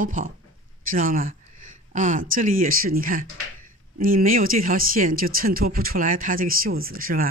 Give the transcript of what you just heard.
泡，知道吗？啊，这里也是，你看，你没有这条线就衬托不出来它这个袖子，是吧？